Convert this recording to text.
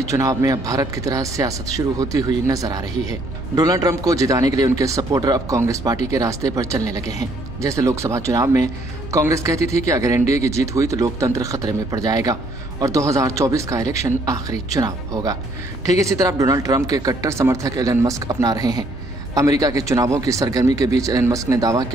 चुनाव में अब भारत की तरह सियासत शुरू होती हुई नजर आ रही है। डोनाल्ड ट्रंप को जिताने के लिए उनके सपोर्टर अब कांग्रेस पार्टी के रास्ते पर चलने लगे हैं। जैसे लोकसभा चुनाव में कांग्रेस कहती थी कि अगर एनडीए की जीत हुई तो लोकतंत्र खतरे में पड़ जाएगा और 2024 का इलेक्शन आखिरी चुनाव होगा। ठीक इसी तरह डोनाल्ड ट्रंप के कट्टर समर्थक एलन मस्क अपना रहे हैं। अमेरिका के चुनावों की सरगर्मी के बीच एलन मस्क ने दावा किया।